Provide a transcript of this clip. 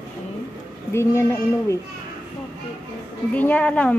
Hindi niya na inuwi. Hindi niya alam.